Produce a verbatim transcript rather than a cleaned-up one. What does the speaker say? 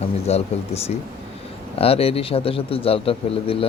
আমি জাল ফেলতেছি। আর এরই সাথে সাথে জালটা ফেলে দিলাম।